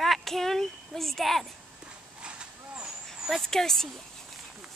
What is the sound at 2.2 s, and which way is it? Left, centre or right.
Vehicle, centre.